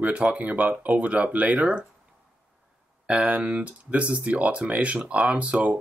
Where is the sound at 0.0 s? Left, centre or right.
Right.